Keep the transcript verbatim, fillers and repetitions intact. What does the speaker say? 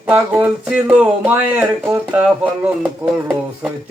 পাগল ছিল, মায়ের কথা পালন করলো।